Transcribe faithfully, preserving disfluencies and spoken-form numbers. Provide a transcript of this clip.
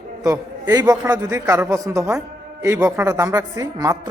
তো এই বকনাটা যদি কারোর পছন্দ হয়, এই বকনাটার দাম রাখছি মাত্র।